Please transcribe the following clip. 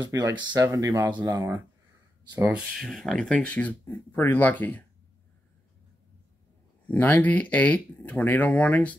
Be like 70 miles an hour. So I think she's pretty lucky. 98 tornado warnings.